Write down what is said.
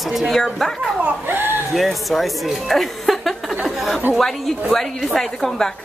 You're back. Yes, so I see. Why did you decide to come back?